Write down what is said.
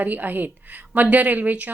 आहेत. मध्य रेल्वेच्या.